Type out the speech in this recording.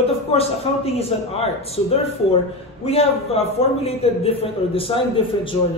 But of course, accounting is an art. So therefore, we have formulated different or designed different journals.